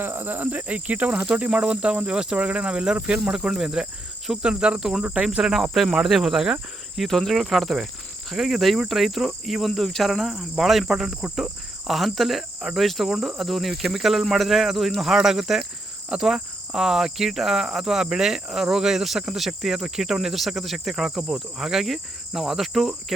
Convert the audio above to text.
ಅಂದರೆ ಈ ಕೀಟವನ್ನು ಹತೋಟಿ ಮಾಡುವಂಥ ಒಂದು ವ್ಯವಸ್ಥೆ ಒಳಗಡೆ ನಾವೆಲ್ಲರೂ ಫೇಲ್ ಮಾಡ್ಕೊಂಡ್ವಿ ಅಂದರೆ, ಸೂಕ್ತ ನಿರ್ಧಾರ ತೊಗೊಂಡು ಟೈಮ್ ಸರಿ ನಾವು ಅಪ್ಲೈ ಮಾಡದೇ ಹೋದಾಗ ಈ ತೊಂದರೆಗಳು ಕಾಡ್ತವೆ. ಹಾಗಾಗಿ ದಯವಿಟ್ಟು ರೈತರು ಈ ಒಂದು ವಿಚಾರನ ಭಾಳ ಇಂಪಾರ್ಟೆಂಟ್ ಕೊಟ್ಟು ಆ ಹಂತಲ್ಲೇ ಅಡ್ವೈಸ್ ತೊಗೊಂಡು, ಅದು ನೀವು ಕೆಮಿಕಲಲ್ಲಿ ಮಾಡಿದರೆ ಅದು ಇನ್ನೂ ಹಾರ್ಡ್ ಆಗುತ್ತೆ, ಅಥವಾ ಆ ಕೀಟ ಅಥವಾ ಬೆಳೆ ರೋಗ ಎದುರ್ಸಕ್ಕಂಥ ಶಕ್ತಿ ಅಥವಾ ಕೀಟವನ್ನು ಎದುರ್ಸಕ್ಕಂಥ ಶಕ್ತಿ ಕಳ್ಕೊಬೋದು. ಹಾಗಾಗಿ ನಾವು ಆದಷ್ಟು.